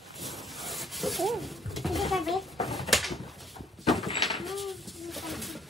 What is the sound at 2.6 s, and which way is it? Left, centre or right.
Door, centre.